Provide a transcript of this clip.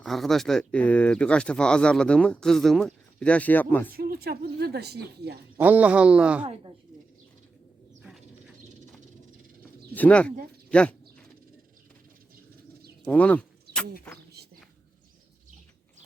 Arkadaşlar birkaç defa azarladığımı, kızdığımı bir daha şey yapmaz. Bu çulu çapını da taşıyor ki ya. Allah Allah. Vallahi taşıyor. Çınar gel. Oğlanım. İyi dedim işte.